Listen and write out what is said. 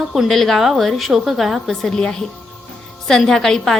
कुंडल गावावर शोककळा पसरली आहे. संध्याकाळी 5.